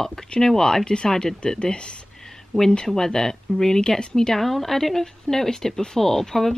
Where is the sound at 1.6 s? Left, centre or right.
Left.